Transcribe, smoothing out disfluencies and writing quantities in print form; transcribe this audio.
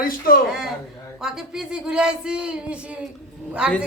পারিস তো? হ্যাঁ, ওকে পিজি ঘুরে আইছি। আর।